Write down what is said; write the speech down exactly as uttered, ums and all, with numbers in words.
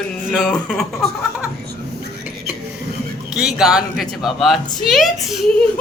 জন্য। কি গান উঠেছে বাবা, ছি ছি।